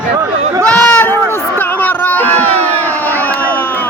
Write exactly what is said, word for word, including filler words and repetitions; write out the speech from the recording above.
Gol Yunus Kamara.